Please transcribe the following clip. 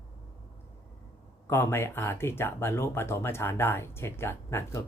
ก็ไม่อาจที่จะบรรลุปฐมฌานได้เช่นกันนั่นก็